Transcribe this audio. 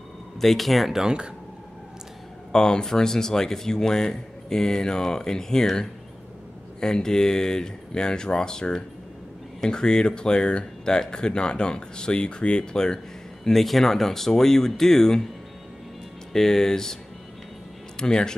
They can't dunk. For instance, like if you went in here and did manage roster and create a player that could not dunk. So you create player and they cannot dunk. So what you would do is, let me actually